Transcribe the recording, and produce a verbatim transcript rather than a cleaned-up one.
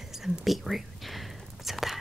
Some beetroot so that.